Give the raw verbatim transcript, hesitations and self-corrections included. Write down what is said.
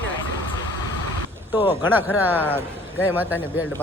તો ઘણા ખરા ગાય માતાને બેલ્ટ.